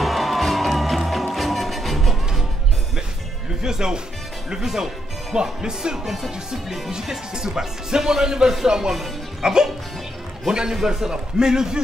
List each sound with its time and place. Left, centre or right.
0.0 s music: centre
3.6 s speech: centre
6.0 s speech: centre